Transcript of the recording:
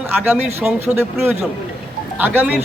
আগামীর সংসদে প্রয়োজন। আগামীর।